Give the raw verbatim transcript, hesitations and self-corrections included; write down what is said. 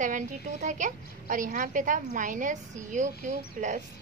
Seventy two था क्या, और यहाँ पे था minus u cube plus.